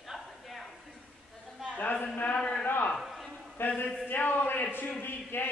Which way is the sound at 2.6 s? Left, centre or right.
Left.